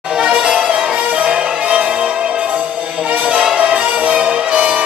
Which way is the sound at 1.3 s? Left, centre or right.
Right.